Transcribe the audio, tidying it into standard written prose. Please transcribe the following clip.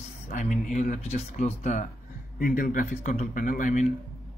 I mean, you'll have to just close the Intel graphics control panel. I mean,